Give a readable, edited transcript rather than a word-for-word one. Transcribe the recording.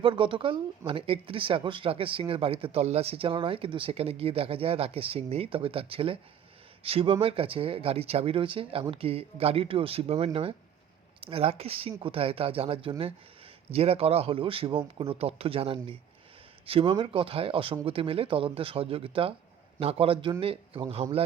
এরপর গতকাল মানে 31শে আগস্ট রাকেশ সিংয়ের বাড়িতে তল্লাশি চালানো হয়, কিন্তু সেখানে গিয়ে দেখা যায় রাকেশ সিং নেই। তবে তার ছেলে শিবমের কাছে গাড়ির চাবি রয়েছে, এমনকি গাড়িটিও শিবমের নামে। রাকেশ সিং কোথায় তা জানার জন্যে জেরা করা হলেও শিবম কোনো তথ্য জানাননি। শিবমের কথায় অসঙ্গতি মেলে তদন্তে সহযোগিতা না করার জন্যে এবং হামলা।